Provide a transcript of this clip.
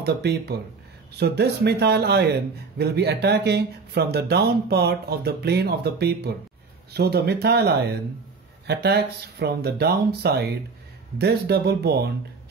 The paper. So this methyl ion will be attacking from the down part of the plane of the paper. So the methyl ion attacks from the down side. This double bond.